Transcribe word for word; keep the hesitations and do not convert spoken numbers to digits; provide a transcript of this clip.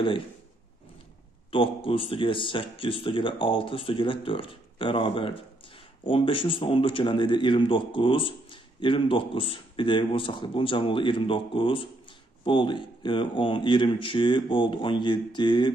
Gələk doqquz, üstə gələk səkkiz, üstə gələk altı, üstə gələk dörd bərabərdir. on beşin üstünə on dörd gələndə edir iyirmi doqquz. iyirmi doqquz, bir dəqiqə bunu saxlayaq. Bunun cəmi oldu iyirmi doqquz. Bu oldu on, iyirmi iki, bu oldu on yeddi.